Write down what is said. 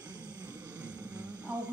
Auch.